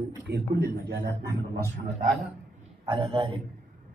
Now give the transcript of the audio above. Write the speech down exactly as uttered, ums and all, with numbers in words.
في كل المجالات، نحمد الله سبحانه وتعالى على ذلك.